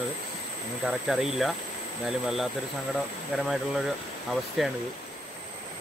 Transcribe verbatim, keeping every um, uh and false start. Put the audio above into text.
ഒന്നും കറക്റ്റ് അറിയില്ല. എന്നാലും വല്ലാത്തൊരു സങ്കടകരമായിട്ടുള്ളൊരു അവസ്ഥയാണിത്.